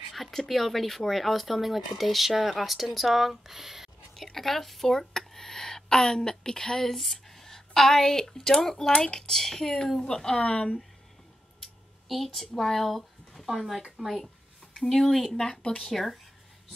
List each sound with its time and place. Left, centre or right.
0.1 s a sound: centre
0.5 s speech: centre
4.1 s speech: centre
6.8 s a woman's voice: centre
10.4 s speech: left
11.6 s a sound: centre
13.5 s speech: centre
14.8 s speech: centre